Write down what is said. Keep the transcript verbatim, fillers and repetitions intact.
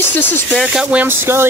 This is Bearcat Williams Scully.